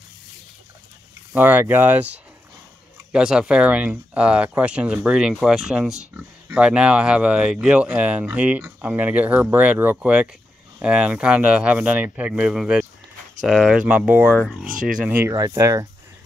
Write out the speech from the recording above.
All right, guys. You guys have farrowing questions and breeding questions. Right now I have a gilt in heat. I'm gonna get her bred real quick and kind of haven't done any pig moving videos. So here's my boar. She's in heat right there.